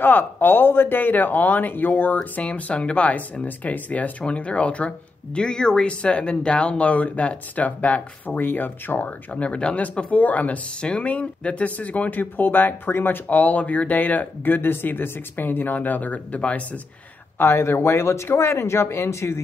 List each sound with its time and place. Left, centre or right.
0.0 s speech: left
17.4 s speech: left